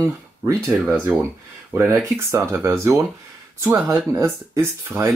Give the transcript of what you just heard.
Retail-Version oder in der Kickstarter-Version zu erhalten ist, ist frei.